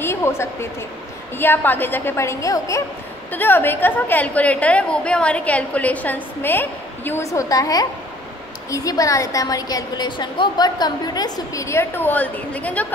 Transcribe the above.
हो सकते थे। ये आप आगे जाके पढ़ेंगे। ओके, तो जो अबेकस और कैलकुलेटर है वो भी हमारे कैलकुलेशंस में यूज़ होता है, इजी बना देता है हमारी कैलकुलेशन को। But computer is superior to all these. लेकिन जो